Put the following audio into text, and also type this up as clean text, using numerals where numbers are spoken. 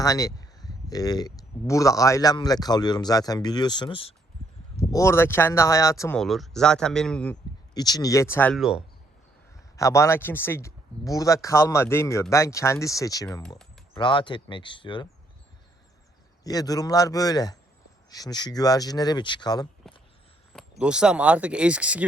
Hani burada ailemle kalıyorum zaten biliyorsunuz. Orada kendi hayatım olur. Zaten benim için yeterli o. Ha bana kimse burada kalma demiyor. Ben kendi seçimim bu. Rahat etmek istiyorum. Ya durumlar böyle. Şimdi şu güvercinlere bir çıkalım. Dostlarım artık eskisi gibi.